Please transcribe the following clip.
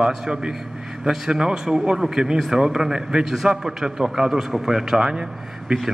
Naglasio bih da će se na osnovu odluke ministra odbrane već započeto kadrovsko pojačanje biti.